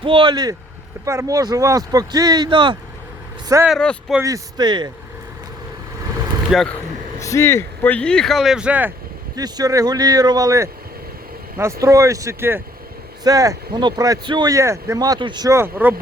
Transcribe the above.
Полі. Тепер можу вам спокійно все розповісти. Як всі поїхали вже, ті, що регулювали, настройщики, все воно працює, нема тут що робити.